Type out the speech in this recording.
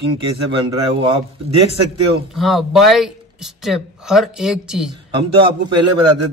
King कैसे बन रहा है वो आप देख सकते हो। हाँ, बाय स्टेप हर एक चीज। हम तो आपको पहले बता देते।